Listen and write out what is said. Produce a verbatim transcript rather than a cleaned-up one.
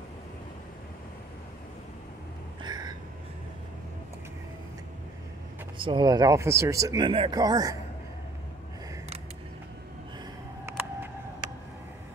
Saw that officer sitting in that car.